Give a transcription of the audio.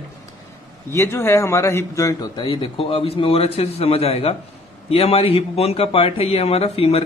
ये जो है हमारा हिप जॉइंट होता है। ये देखो, अब इसमें और अच्छे से समझ आएगा। ये हमारी हिप बोन का पार्ट है, ये हमारा फीमर।